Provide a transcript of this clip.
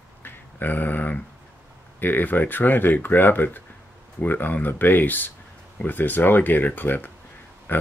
If I try to grab it on the base with this alligator clip,